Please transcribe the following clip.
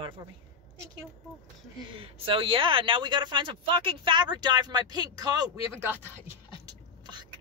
Got it for me. Thank you. So yeah, now we got to find some fucking fabric dye for my pink coat. We haven't got that yet. Fuck.